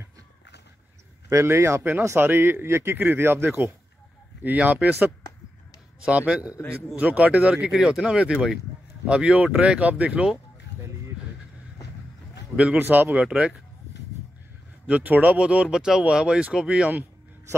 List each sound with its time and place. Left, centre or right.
1.3 s speech: right; by 4.9 s centre
5.9 s speech: centre
12.5 s speech: centre
12.8 s speech: right
13.1 s speech: centre
14.9 s speech: right